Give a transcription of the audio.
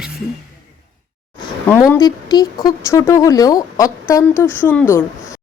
মন্দিরটি খুব ছোট হলেও অত্যন্ত সুন্দর।